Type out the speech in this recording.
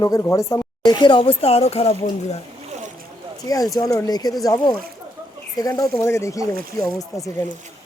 লোকের ঘরের সামনে লেকের অবস্থা আরও খারাপ বন্ধুরা। ঠিক আছে চলো লেকে তো যাবো, সেখানটাও তোমাদেরকে দেখিয়ে দেবো কী অবস্থা সেখানে।